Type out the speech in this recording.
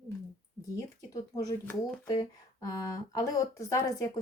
Дітки тут можуть бути. Але от зараз якось.